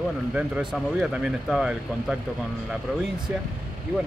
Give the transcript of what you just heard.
Bueno, dentro de esa movida también estaba el contacto con la provincia y bueno.